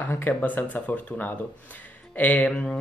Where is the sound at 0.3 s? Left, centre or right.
Left.